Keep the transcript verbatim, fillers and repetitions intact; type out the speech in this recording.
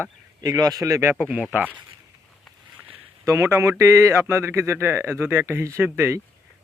এগুলো আসলে ব্যাপক মোটা। তো মোটামুটি আপনাদেরকে যেটা যদি একটা হিসেব দেই।